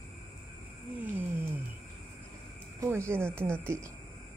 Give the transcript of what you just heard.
Who is it naughty naughty?